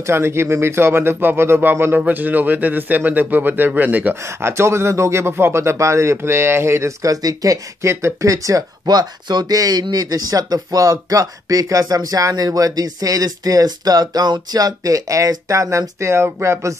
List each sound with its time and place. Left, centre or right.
0.0 s speech: right
4.4 s speech: right
7.8 s speech: right